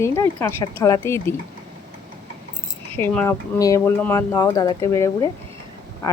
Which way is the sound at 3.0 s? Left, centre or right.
Centre.